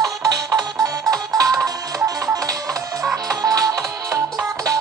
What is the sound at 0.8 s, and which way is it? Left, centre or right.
Music, right.